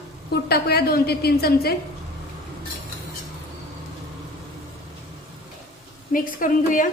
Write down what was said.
कूट टाकूया 2 ते 3 चमचे. मिक्स करून घेऊया.